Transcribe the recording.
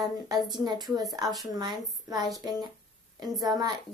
Also die Natur ist auch schon meins, weil ich bin im Sommer.